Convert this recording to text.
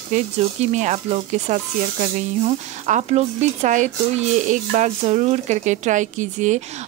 जो कि मैं आप लोगों के साथ शेयर कर रही हूँ। आप लोग भी चाहे तो ये एक बार ज़रूर करके ट्राई कीजिए।